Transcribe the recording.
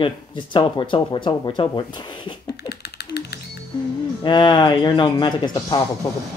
Just teleport, teleport, teleport, teleport. Yeah, you're no match against the powerful Pokemon.